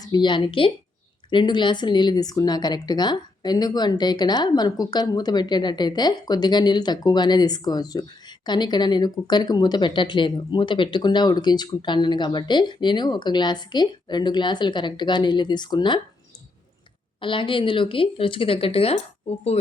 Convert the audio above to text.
బియ్యానికి 2 గ్లాసులు నీళ్ళు తీసుకున్నా కరెక్ట్గా. ఎందుకు అంటే ఇక్కడ మనం కుక్కర్ మూత పెట్టేటట్టయితే కొద్దిగా నీళ్ళు తక్కువగానే తీసుకోవచ్చు. కానీ ఇక్కడ నేను కుక్కర్కి మూత పెట్టట్లేదు, మూత పెట్టకుండా ఉడికించుకుంటాను కాబట్టి నేను ఒక గ్లాసుకి 2 గ్లాసులు కరెక్ట్గా నీళ్ళు తీసుకున్నా. అలాగే ఇందులోకి రుచికి తగ్గట్టుగా ఉప్పు.